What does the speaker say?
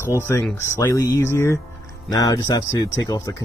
Whole thing slightly easier. Now I just have to take off the